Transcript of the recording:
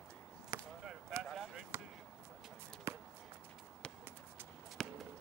Try to pass it straight to you.